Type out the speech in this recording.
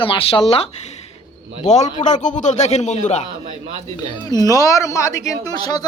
মার্শাল্লাহ, বল পোটার কবুতর দেখেন বন্ধুরা, নর মাদি কিন্তু।